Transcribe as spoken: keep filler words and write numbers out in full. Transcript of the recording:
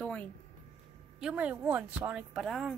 Doing. You may win, Sonic, but I'm